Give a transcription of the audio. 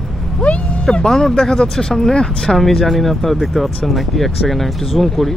একটা বানর দেখা যাচ্ছে সামনে। আচ্ছা, আমি জানি না আপনারা দেখতে পাচ্ছেন নাকি, এক সেকেন্ড আমি একটু জুম করি।